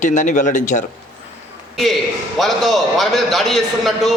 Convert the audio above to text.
వెల్లడించారు. వాళ్ళ మీద దాడి చేస్తున్నట్టు.